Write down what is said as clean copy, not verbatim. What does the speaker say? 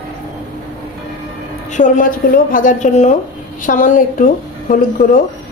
শোল মাছগুলো ভাজার জন্য সামান্য একটু হলুদ গুঁড়ো।